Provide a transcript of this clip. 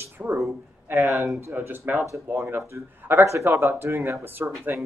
Through and just mount it long enough to. I've actually thought about doing that with certain things.